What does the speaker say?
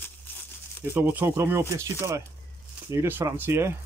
Je to od soukromého pěstitele někde z Francie.